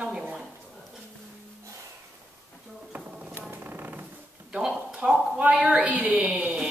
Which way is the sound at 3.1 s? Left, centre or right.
Centre.